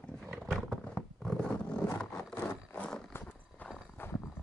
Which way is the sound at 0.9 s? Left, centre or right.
Centre.